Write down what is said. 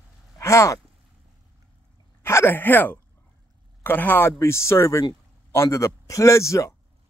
Hart, how the hell could Hart be serving under the pleasure